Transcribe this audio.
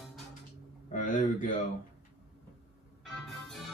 Alright, there we go.